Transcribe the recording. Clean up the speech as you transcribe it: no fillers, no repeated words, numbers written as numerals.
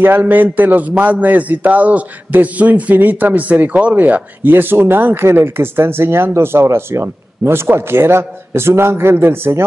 Especialmente los más necesitados de su infinita misericordia. Y es un ángel el que está enseñando esa oración. No es cualquiera, es un ángel del Señor.